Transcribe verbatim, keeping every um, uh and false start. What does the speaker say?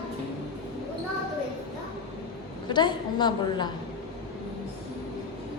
문어도 있어? 그래? 엄마 몰라.